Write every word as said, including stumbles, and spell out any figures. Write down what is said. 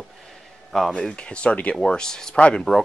Um, it started to get worse. It's probably been broken.